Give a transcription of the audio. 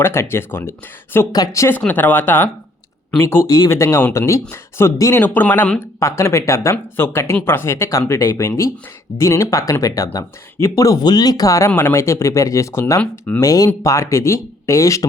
కూడా కట్ చేసుకోండి. So cut చేసుకున్న తర్వాత మీకు ఈ విధంగా ఉంటుంది. సో దీనిని ఇప్పుడు మనం పక్కన పెట్టేద్దాం. So cutting process అయితే కంప్లీట్ అయిపోయింది. దీనిని పక్కన పెట్టేద్దాం. ఇప్పుడు ఉల్లి కారం మనమైతే ప్రిపేర్ చేసుకుందాం. మెయిన్ పార్ట్ ఇది, టేస్ట్.